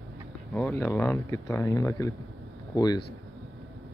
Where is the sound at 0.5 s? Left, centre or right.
Centre.